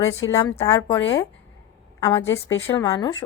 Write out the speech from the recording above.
করেছিলাম। তারপরে আমার যে স্পেশাল মানুষ।